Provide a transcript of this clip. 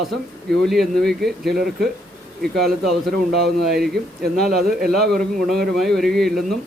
ജോലി എന്നിവയ്ക്ക് ചിലർക്ക് ഇക്കാലത്ത് അവസരം ഉണ്ടാകുന്നതായിരിക്കും. എന്നാൽ അത് എല്ലാവർക്കും ഗുണകരമായി വരികയില്ലെന്നും.